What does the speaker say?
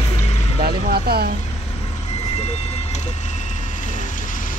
Dali mo ata.